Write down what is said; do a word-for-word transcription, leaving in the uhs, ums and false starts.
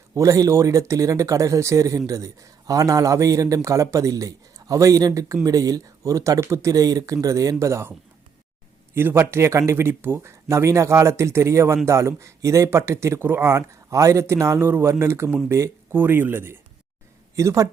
உலகில் ஓரிடத்தில் இரண்டு கடல்கள் சேருகின்றது. ஆனால் அவை இரண்டும் கலப்பதில்லை. அவை இரண்டுக்கும் இடையில் ஒரு தடுப்புத் திரை இருக்கின்றது என்பதாகும். இது பற்றிய கண்டுபிடிப்பு நவீன காலத்தில் தெரிய வந்தாலும் இதை பற்றி திருக்குர்ஆன் ஆயிரத்தி நானூறு வருடங்களுக்கு முன்பே கூறியுள்ளது. இது பற்றி.